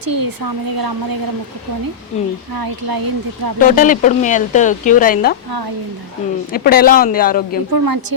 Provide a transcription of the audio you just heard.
స్వామి దగ్గర, అమ్మ దగ్గర మొక్కుకొని ఇట్లా అయింది ప్రాబ్లం. టోటల్ ఇప్పుడు మీ హెల్త్ క్యూర్ అయిందా? అయ్యింది. ఇప్పుడు ఎలా ఉంది ఆరోగ్యం? ఇప్పుడు మంచిగా.